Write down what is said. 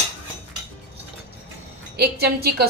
1 ચમચી.